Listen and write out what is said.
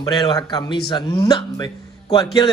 Sombrero, esa camisa, no, hombre. Cualquiera.